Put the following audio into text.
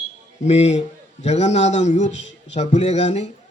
మీ Jagannatham youth సభ్యులే కానీ.